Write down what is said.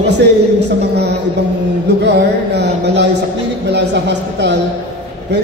Kasi yung sa mga ibang lugar na malayo sa clinic, malayo sa hospital, pwede.